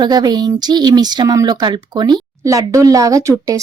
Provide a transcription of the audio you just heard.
వేయించి ఈ మిశ్రమంలో కలుపుకొని లడ్డూల్లాగా.